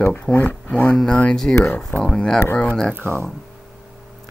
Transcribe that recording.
So 0.190 following that row and that column.